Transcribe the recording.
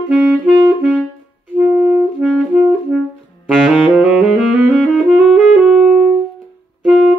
(no speech)